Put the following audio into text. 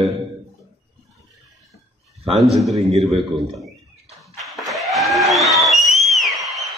Fans ಇದ್ರೆ ಹಿಂಗಿರಬೇಕು ಅಂತ.